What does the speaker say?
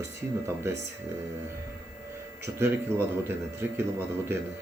Постійно там десь 4 кВт години, 3 кВт години.